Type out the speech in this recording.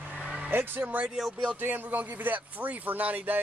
XM radio built in, we're going to give you that free for 90 days.